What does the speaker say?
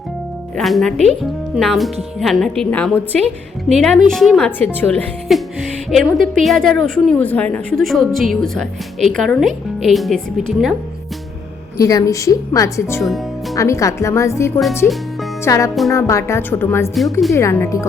রান্নাটির নাম কি? রান্নাটির নাম হচ্ছে নিরামিষই মাছের ঝোল। এর মধ্যে পেঁয়াজ আর রসুন ইউজ হয় না, শুধু সবজি ইউজ হয়। এই কারণে এই রেসিপিটির নাম নিরামিষই মাছের ঝোল। আমি কাতলা মাছ দিয়ে করেছি, চারাপোনা, বাটা, ছোটো মাছ দিয়েও কিন্তু এই রান্নাটি।